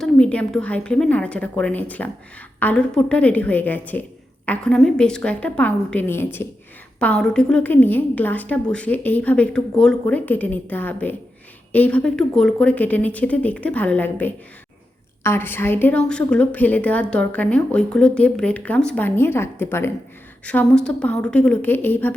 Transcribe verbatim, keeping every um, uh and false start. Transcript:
Medium to high ফ্লেমে নাড়াচাড়া করে নিয়েছিলাম। আলুর পুরটা রেডি হয়ে গেছে। এখন আমি বেশ কয়েকটা পাউরুটি নিয়েছি। পাউরুটিগুলোকে নিয়ে গ্লাসটা বসিয়ে এইভাবে একটু গোল করে কেটে নিতে হবে। এইভাবে একটু গোল করে কেটে নিচ্ছে, দেখতে ভালো লাগবে। আর সাইডের অংশগুলো ফেলে দেওয়ার দরকার নেই, ওইগুলো দিয়ে ব্রেড ক্রামস বানিয়ে রাখতে পারেন। সমস্ত পাউরুটিগুলোকে এইভাবে।